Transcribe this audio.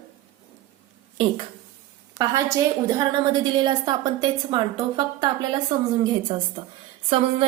1. पहा, जे उदाहरणामध्ये दिलेलं असतं आपण तेच मांडतो, फक्त आपल्याला समजून घ्यायचं असतं. समजणं.